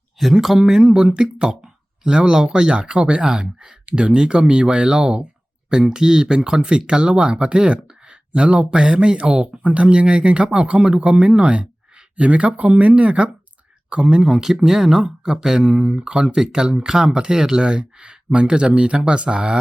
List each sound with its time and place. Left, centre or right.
0.2 s speech: centre
0.9 s speech: right